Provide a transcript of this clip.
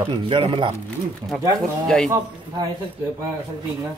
เดี๋ยวเรามันหลับ ครับ ชุดใหญ่ ครอบไทยสักเกิดมาสักจริงนะ